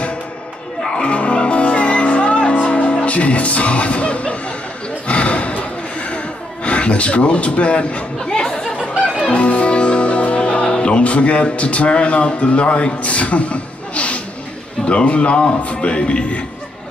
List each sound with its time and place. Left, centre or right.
0.9 s music: left
5.0 s gasp: left
8.3 s chatter: centre
9.3 s music: left
14.9 s a man's voice: left